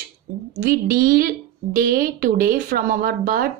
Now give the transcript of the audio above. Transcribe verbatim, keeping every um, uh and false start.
We deal day to day from our birth.